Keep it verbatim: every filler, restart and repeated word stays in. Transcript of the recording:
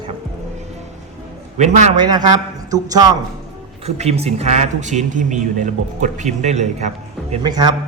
ครับ เว้นว่างไว้นะครับ ทุกช่องคือพิมพ์สินค้าทุกชิ้นที่มีอยู่ในระบบกดพิมพ์ได้เลยครับ เห็นไหมครับ